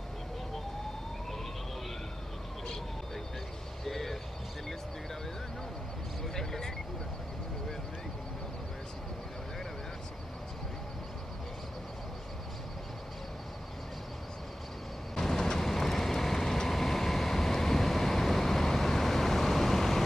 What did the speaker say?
De gravedad no, tiene un golpe en la cintura, hasta que no lo vea el médico no le vamos a poder decir, pero de gravedad, gravedad, así como se ve.